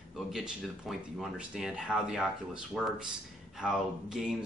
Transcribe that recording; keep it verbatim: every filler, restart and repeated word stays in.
They'll get you to the point that you understand how the Oculus works, how games